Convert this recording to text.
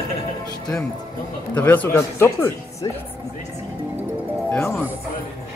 Stimmt. Da wäre sogar doppelt. 16. Ja, Mann.